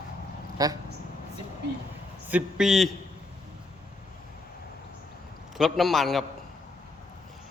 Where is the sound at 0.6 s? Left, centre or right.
Centre.